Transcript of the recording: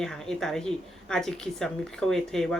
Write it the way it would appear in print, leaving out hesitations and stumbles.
Mayhaṃ etarahi. Ācikkhissāmi bhikkhave